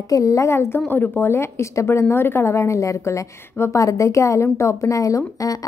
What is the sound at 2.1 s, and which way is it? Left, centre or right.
A woman's voice, left.